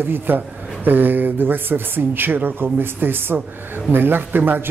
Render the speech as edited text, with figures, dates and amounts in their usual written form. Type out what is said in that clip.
Vita, devo essere sincero con me stesso, nell'arte magica.